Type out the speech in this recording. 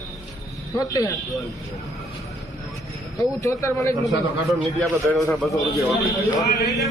76, 14 76 મને. તો કાઢો નીકળી, આપણે 3 200 રૂપિયા વાપરી.